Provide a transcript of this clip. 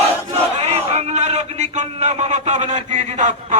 এই বাংলার অগ্নিকন্যা মমতা ব্যানার্জি জিন্দাবাদ।